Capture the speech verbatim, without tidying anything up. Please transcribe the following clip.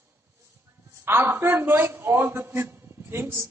After knowing all the th- things.